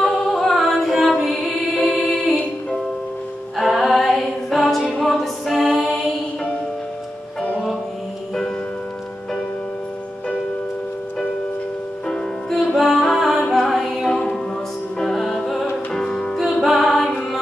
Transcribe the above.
Unhappy. I thought you'd want the same for me. Goodbye, my almost lover. Goodbye,